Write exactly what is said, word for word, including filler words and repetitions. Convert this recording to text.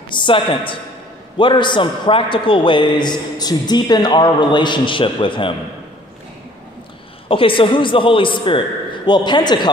Second, what are some practical ways to deepen our relationship with Him? Okay, so who's the Holy Spirit? Well, Pentecost.